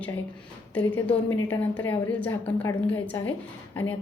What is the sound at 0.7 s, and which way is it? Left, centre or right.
A woman's voice, centre.